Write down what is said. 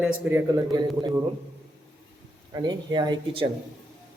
एस्पेरिया colour केलेला वरून. आणि हे आहे किचन.